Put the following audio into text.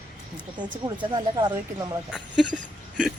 ഇപ്പൊ തേച്ച് കുളിച്ചാൽ നല്ല കളർ വെക്കും നമ്മളൊക്കെ.